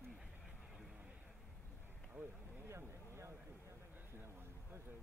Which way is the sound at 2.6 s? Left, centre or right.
Right.